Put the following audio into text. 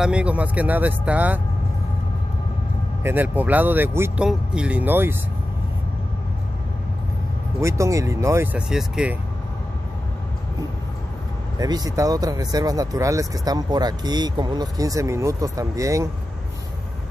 Amigos, más que nada está en el poblado de Wheaton, Illinois. Wheaton, Illinois, así es que he visitado otras reservas naturales que están por aquí, como unos 15 minutos también.